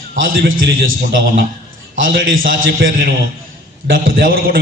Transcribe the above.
All the best తెలియజేసుకుంటా ఉన్నా. Already sir చెప్పారు, నేను డాక్టర్ దేవరకొండ.